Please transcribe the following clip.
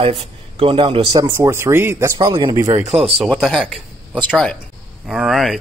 Going down to a 7.43, that's probably going to be very close. So what the heck? Let's try it. All right.